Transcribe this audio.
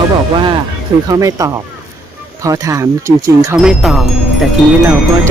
เขาบอกว่าคือเขาไม่ตอบ พอถามจริงๆเขาไม่ตอบ แต่ทีนี้เราก็จะ